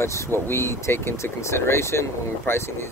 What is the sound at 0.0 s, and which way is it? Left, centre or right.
Speech, left.